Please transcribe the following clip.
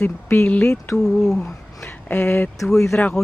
Την πύλη του υδραγωγείου.